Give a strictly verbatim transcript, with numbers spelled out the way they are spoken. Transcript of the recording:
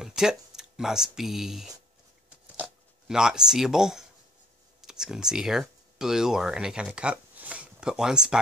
Tip must be not seeable. As you can see here, blue or any kind of cup. Put one spider.